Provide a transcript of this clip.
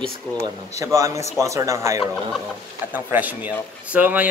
Ko ano. Siya po aming sponsor ng Hyro at ng Fresh Milk. So ngayon